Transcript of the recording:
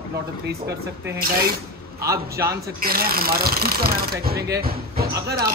Order place कर सकते हैं गाइस। आप जान सकते हैं हमारा खुद का मैन्युफैक्चरिंग है, तो अगर आप।